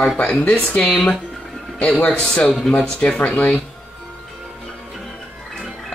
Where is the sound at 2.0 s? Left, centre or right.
Left.